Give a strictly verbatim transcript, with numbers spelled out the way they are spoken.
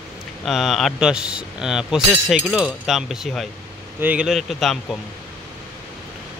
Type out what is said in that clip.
আট দশ প্রসেস, সেইগুলো দাম বেশি হয়। তো এগুলোর একটু দাম কম।